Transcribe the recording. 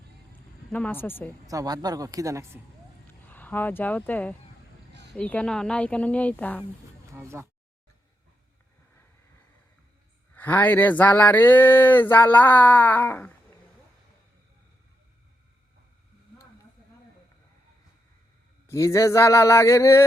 না মাছ আছে। যাও ভাত বার কর, খিদা লাগছে। হ্যাঁ যাও তে, এইখানে না এইখানে নিয়ে আইতাম। হ্যাঁ, যা। হাই রে জ্বালা রে জ্বালা, কি যে জ্বালা লাগে রে।